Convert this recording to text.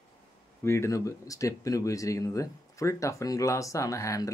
വീടിന് സ്റ്റെപ്പിന് ഉപയോഗിച്ചിരിക്കുന്നത്. Full toughen glass ആണ് ഹാൻഡിൽ.